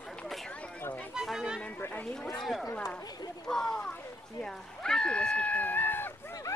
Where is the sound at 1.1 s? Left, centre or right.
Centre.